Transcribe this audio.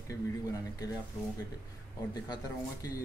के वीडियो बनाने के लिए आप लोगों के लिए, और दिखाता रहूँगा कि।